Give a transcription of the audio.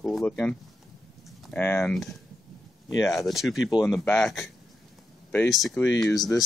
Cool looking. And yeah, the two people in the back basically use this.